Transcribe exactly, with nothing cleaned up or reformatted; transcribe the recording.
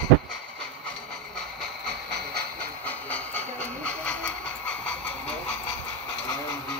Is that a new generator? No.